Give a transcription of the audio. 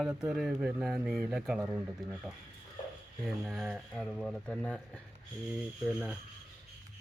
ഭാഗത്തൊരു പിന്നെ നീല കളറുണ്ട് ഇതിന് കേട്ടോ. പിന്നെ അതുപോലെ തന്നെ ഈ പിന്നെ.